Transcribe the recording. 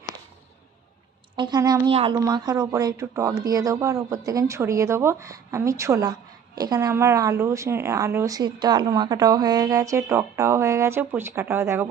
এখানে আমি আলু মাখার ওপরে একটু টক দিয়ে দেবো, আর ওপর থেকে ছড়িয়ে দেবো আমি ছোলা। এখানে আমার আলু সিদ্ধ আলু মাখাটাও হয়ে গেছে, টকটাও হয়ে গেছে, ফুচকাটাও দেখো।